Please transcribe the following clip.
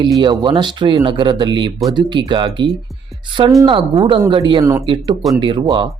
ಇಲ್ಲಿಯ ವನಶ್ರೀ ನಗರದಲ್ಲಿ ಬದುಕಿಗಾಗಿ ಸಣ್ಣ ಗೂಡಂಗಡಿಯನ್ನು ಇಟ್ಟುಕೊಂಡಿರುವ.